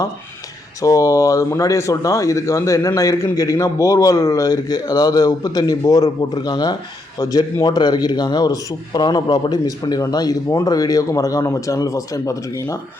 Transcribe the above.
So அது முன்னாடியே சொல்லிட்டோம். இதுக்கு வந்து என்னென்ன இருக்குதுன்னு கேட்டிங்கன்னா, போர்வால் இருக்குது. அதாவது உப்பு தண்ணி போர் போட்டிருக்காங்க. So jet motor இறக்கியிருக்காங்க. ஒரு சூப்பரான ப்ராப்பர்ட்டி, மிஸ் பண்ணிட வேண்டாம். இது போன்ற வீடியோவுக்கு மறக்காம நம்ம channel first time பார்த்துட்ருக்கீங்கன்னா.